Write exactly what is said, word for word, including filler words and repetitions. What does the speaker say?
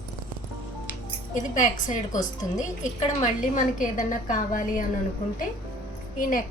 ఇది బ్యాక్ సైడ్కి వస్తుంది. ఇక్కడ మళ్ళీ మనకి ఏదన్నా కావాలి అని అనుకుంటే ఈ నెక్.